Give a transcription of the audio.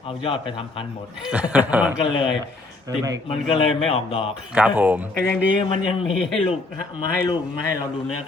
เอายอดไปทำพันธุ์หมด มันก็เลยติดมันก็เลยไม่ออกดอก ครับผม ก็ยังดีมันยังมีให้ลูกมาให้ลูกมาให้เราดูเนื้อ